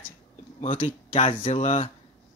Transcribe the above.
Multi Godzilla.